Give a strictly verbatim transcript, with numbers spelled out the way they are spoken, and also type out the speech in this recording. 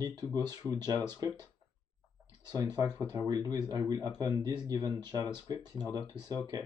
Need to go through JavaScript. So in fact, what I will do is I will append this given JavaScript in order to say, okay,